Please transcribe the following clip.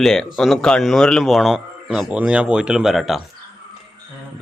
അല്ലേ, ഒന്ന് കണ്ണൂരിലും പോകണം. അപ്പോൾ ഒന്ന് ഞാൻ പോയിട്ടെല്ലാം വരാട്ടാ.